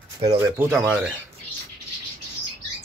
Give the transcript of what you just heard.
Pero de puta madre.